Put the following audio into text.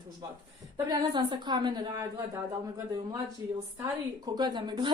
U životu. Dobro, ja ne znam sad koja mene Raja gleda, da li me gledaju mlađi ili stariji, ko god da me gleda.